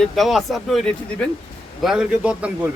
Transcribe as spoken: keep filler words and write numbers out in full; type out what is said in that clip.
দেওয়া আছে, আপনি ওই রেটই দিবেন, দয়া করে কেউ দরদাম করবেন।